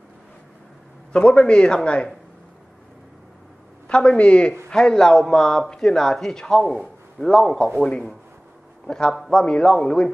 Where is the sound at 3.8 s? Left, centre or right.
Left.